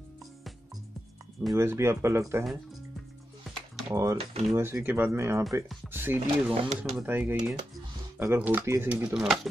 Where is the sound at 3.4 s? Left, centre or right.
Centre.